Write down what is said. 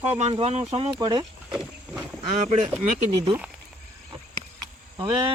બાંધવાનું સમૂહ પડે. આ આપણે મેકી દીધું. હવે.